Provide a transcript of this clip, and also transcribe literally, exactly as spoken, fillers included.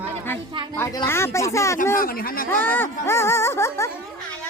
ไปเดี๋ยวเรา อ่ะไปฉากหนึ่ง วันนี้หันหน้ากล้องไป เออเออเออ